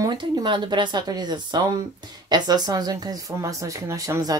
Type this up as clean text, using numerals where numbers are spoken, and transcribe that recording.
Muito animado para essa atualização. Essas são as únicas informações que nós temos.